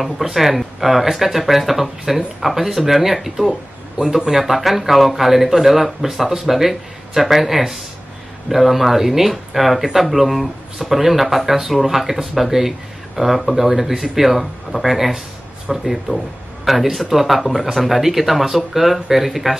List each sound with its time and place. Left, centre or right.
0.0 s speech: centre
4.0 s a man's voice: right
4.3 s speech: centre